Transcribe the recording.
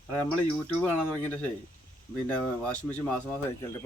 നമ്മൾ യൂട്യൂബ് കാണാൻ തുടങ്ങിയിട്ട് ശരി പിന്നെ വാഷിംഗ് മെഷീൻ മാസം മാസം അയക്കലുണ്ട്.